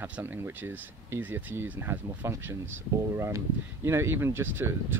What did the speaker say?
Have something which is easier to use and has more functions, or you know, even just to